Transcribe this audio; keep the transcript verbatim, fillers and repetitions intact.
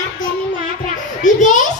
ಭಾರತದಲ್ಲಿ ಮಾತ್ರ. ವಿದೇಶ.